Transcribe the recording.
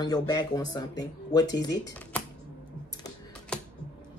Your back on something. What is it?